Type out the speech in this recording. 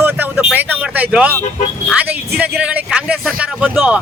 ಅಂತ ಒಂದು ಪ್ರಯತ್ನ ಮಾಡ್ತಾ ಇದ್ರು. ಆದ್ರೆ ಇತ್ತೀಚಿನ ದಿನಗಳಲ್ಲಿ ಕಾಂಗ್ರೆಸ್ ಸರ್ಕಾರ ಬಂದು.